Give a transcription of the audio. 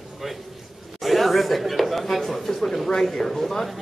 Terrific. Excellent. Just looking right here. Hold on.